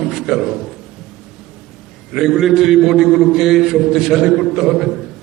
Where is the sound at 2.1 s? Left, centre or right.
Centre.